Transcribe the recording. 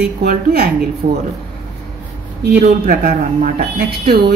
Equal to angle 4, ఈ rule ప్రకారం అన్నమాట. నెక్స్ట్.